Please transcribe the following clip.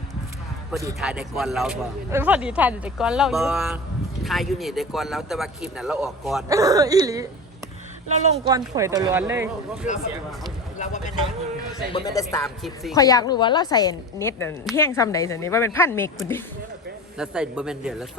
พอดีทายได้ก่อนเราบ่ เออพอดีทันแต่ก่อนเรา บ่ อยู่ ทายอยู่นี่ได้ก่อนเราแต่ว่าคลิปนั้นเราออกก่อน เอออีหลีเราลงก่อนข่อยตลอดเลย เราว่าแม่นได้บ่แม่นได้สามคลิปสี่ ข่อยอยากรู้ว่าเราใส่เน็ตนั่นแห้งซ้ำใดสันนี่ว่าเป็นพันเมกพุ่นดิ แล้วใส่บ่แม่นเดือนละ